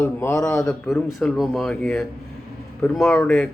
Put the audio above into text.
மாறாத பெரும் செல்வமாகிய பெருமாளுடைய.